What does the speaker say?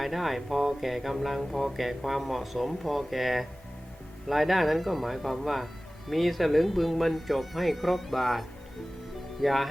ได้ พอแก่กำลังพอแก่ความเหมาะสมพอแก่ รายได้นั้นก็หมายความว่า มีสลึงพึงบรรจบให้ครบบาท อย่า